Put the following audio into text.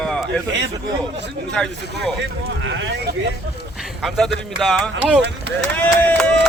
애써주시고 봉사해주시고 감사드립니다. 네.